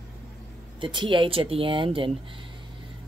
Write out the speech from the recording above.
The TH at the end, and